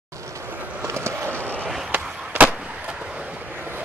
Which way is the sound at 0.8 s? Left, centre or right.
Right.